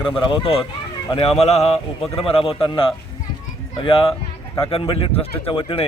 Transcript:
उपक्रम राबवतो आहोत आणि आम्हाला हा उपक्रम राबवताना या काकणबर्डी ट्रस्टच्या वतीने.